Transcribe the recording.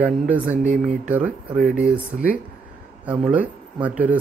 2 centimetre റേഡിയസിൽ നമ്മൾ മറ്റൊരു